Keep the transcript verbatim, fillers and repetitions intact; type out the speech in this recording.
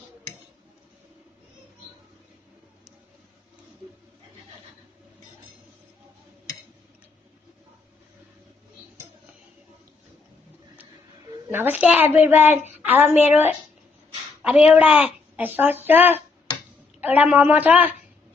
नमस्ते एभ्रिवान। अब मेरो अब एउटा सस छ, एउटा मोमो छ।